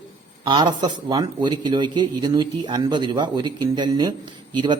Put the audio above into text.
RSS 1 ഒരു കിലോയ്ക്ക് 250 രൂപ. ഒരു ക്വിന്റലിന്.